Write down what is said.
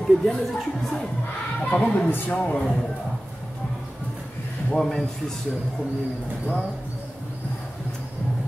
Peux bien les utiliser. En parlant de mission, Romain fils premier Minangwa.